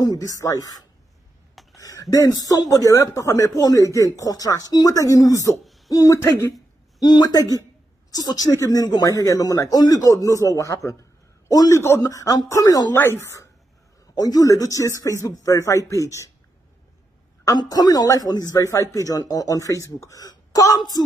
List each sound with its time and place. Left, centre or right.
0.0 s speech: left
1.5 s a sound: centre
1.8 s speech: left
7.0 s speech: left
8.1 s speech: left
8.5 s a man's voice: left
12.9 s speech: left
14.1 s speech: left
17.6 s speech: left
18.5 s speech: left
20.2 s a sound: left